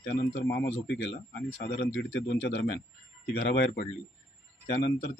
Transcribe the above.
त्यानंतर मामा झोपी गेला आणि साधारण 1:30 ते 2च्या दरम्यान ती घराबाहेर पडली. त्यानंतर.